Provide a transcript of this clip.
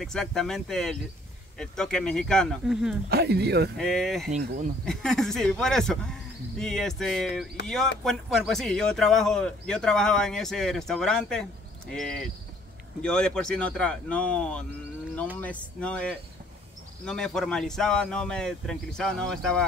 Exactamente el toque mexicano. Ay, Dios. Ninguno. Sí, por eso. Y yo, bueno, pues sí, yo trabajaba en ese restaurante. Yo de por sí no me formalizaba, no me tranquilizaba, no estaba.